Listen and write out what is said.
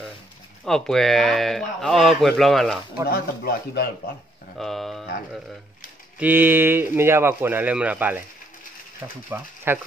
အီၣ်ပှဲၤ, အီၣ်ပှဲၤဘျီမးလီၤ. တဘျီခံဘျီတဘျီ. တံၤမ့ၢ်ယါပှၤကိးနၤလၢမနုၤပၢ်လဲၣ်. ဆၣ်ခု